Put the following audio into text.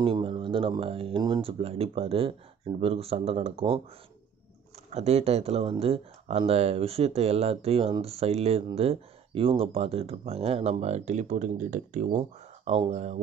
Man வந்து நம்ம invincible அடிப்பார். ரெண்டு பேருக்கும் சண்டை நடக்கும். அதே டயத்தில் வந்து அந்த விஷயத்தை எல்லாத்தையும் வந்து சைட்லேயே இருந்து இவங்க பார்த்துக்கிட்டு இருப்பாங்க. நம்ம டெலிபோர்ட்டிங் டிடெக்டிவும் அவங்க.